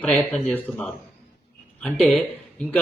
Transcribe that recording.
ప్రయత్నం చేస్తున్నారు. అంటే ఇంకా.